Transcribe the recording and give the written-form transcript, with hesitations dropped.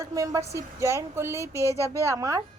Membership join করলেই পেয়ে যাবে আমার।